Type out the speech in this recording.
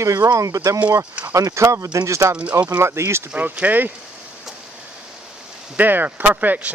Get me wrong, but they're more undercover than just out in the open like they used to be. Okay. There, perfection.